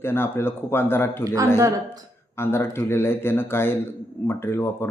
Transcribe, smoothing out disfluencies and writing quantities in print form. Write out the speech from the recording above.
त्यानं आपल्याला खूप अंधारात ठेवलेलं आहे. अंधारात. अंधारात ठेवलेलं आहे. त्यानं काय मटेरियल वापर.